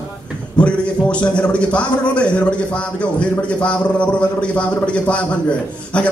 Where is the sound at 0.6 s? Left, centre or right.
Centre.